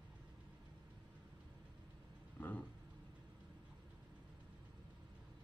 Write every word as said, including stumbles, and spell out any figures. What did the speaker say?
No.